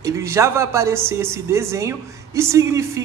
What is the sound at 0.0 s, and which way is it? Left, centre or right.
Speech, centre.